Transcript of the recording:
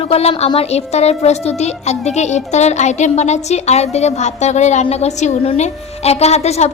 করলাম আমার ইফতারের প্রস্তুতি। একদিকে ইফতারের আইটেম বানাচ্ছি, আর একদিকে ভাত তরকারি রান্না করছি উনুনে। একা হাতে সব।